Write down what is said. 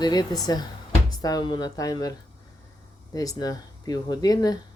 Дивитися, ставимо на таймер десь на півгодини.